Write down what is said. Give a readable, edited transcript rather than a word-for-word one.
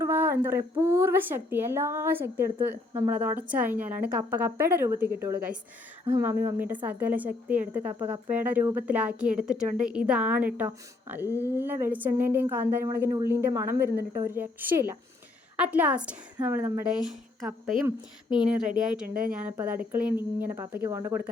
എന്താ പറയുക, പൂർവ്വശക്തി, എല്ലാ ശക്തി എടുത്ത് നമ്മളത് ഉടച്ചു കഴിഞ്ഞാലാണ് കപ്പ കപ്പയുടെ രൂപത്തിൽ കിട്ടുള്ളൂ ഗൈസ്. അപ്പോൾ മമ്മിയുടെ സകല ശക്തി എടുത്ത് കപ്പ കപ്പയുടെ രൂപത്തിലാക്കി എടുത്തിട്ടുണ്ട്. ഇതാണ് കേട്ടോ, നല്ല വെളിച്ചെണ്ണേന്റെയും കാന്താരി മുളകിന്റെ ഉള്ളിന്റെ മണം വരുന്നുണ്ട് കേട്ടോ, ഒരു രക്ഷയില്ല. അറ്റ് ലാസ്റ്റ് നമ്മൾ നമ്മുടെ കപ്പയും മീനും റെഡി ആയിട്ടുണ്ട്. ഞാനിപ്പോൾ അത് അടുക്കളയിൽ നിന്ന് ഇങ്ങനെ പപ്പയ്ക്ക് കൊണ്ട് കൊടുക്കാൻ.